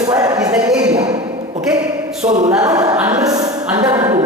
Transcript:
Square is the area. Okay, so 11 under root.